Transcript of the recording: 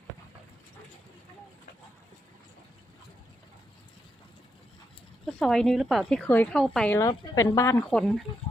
ก็ซอยนี้หรือเปล่าที่เคยเข้าไปแล้วเป็นบ้านคน